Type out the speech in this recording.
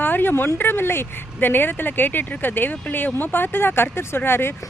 காரியம் ஒன்றுமில்லை. இந்த நேரத்தில் கேட்டுட்டு இருக்க தேவ பிள்ளையை உம்மை பார்த்து தான் கர்த்தர் சொல்றாரு.